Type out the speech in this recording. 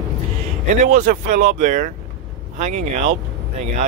And there was a fellow up there hanging out, and I